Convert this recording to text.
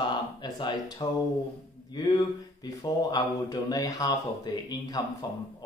As I told you before, I will donate half of the income from